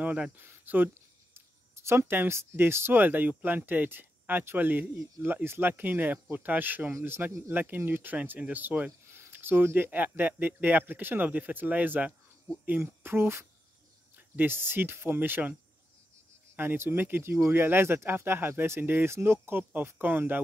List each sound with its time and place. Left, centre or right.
0.0 s speech: centre
16.5 s speech: right